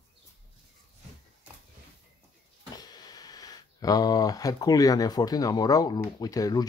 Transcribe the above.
Herculean effort-ი ნამორავ ლურჯი.